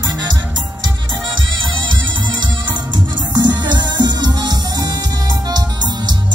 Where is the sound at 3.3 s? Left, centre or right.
Right.